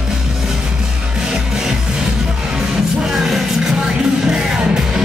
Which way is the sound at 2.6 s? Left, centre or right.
Centre.